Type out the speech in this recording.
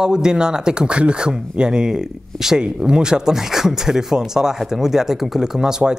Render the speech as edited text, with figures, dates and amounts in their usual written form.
ودي ان أنا أعطيكم كلكم يعني شيء، مو شرط انه يكون تليفون صراحة، ودي أعطيكم كلكم ناس وايد.